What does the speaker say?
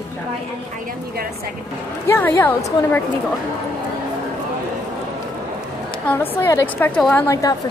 Buy any item, you get a second. Yeah, let's go to American Eagle. Honestly, I'd expect a line like that for